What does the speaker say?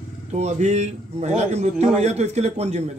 तो अभी महिला की मृत्यु हुई है, तो इसके लिए कौन जिम्मेदार?